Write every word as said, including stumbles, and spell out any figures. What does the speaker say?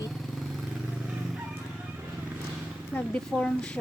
Nag-deform siya.